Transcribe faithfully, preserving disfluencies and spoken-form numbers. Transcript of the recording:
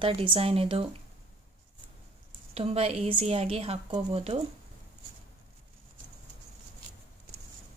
Design ಇದು ತುಂಬ ಈಸಿಯಾಗಿ ಹಾಕ್ಕೋಬೋದು.